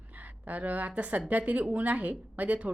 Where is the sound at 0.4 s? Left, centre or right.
Right.